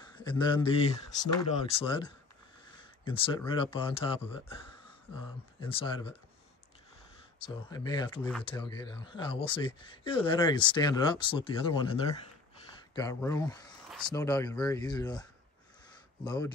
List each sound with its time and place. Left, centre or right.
0.0 s speech: centre
7.3 s speech: centre
12.9 s speech: centre
13.8 s a sound: centre
14.1 s speech: centre
16.3 s speech: centre